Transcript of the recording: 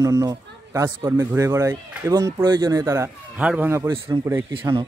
অন্য কাজকর্মে ঘুরে বেড়ায় এবং প্রয়োজনে তারা হাড় ভাঙা পরিশ্রম করে কিষানও।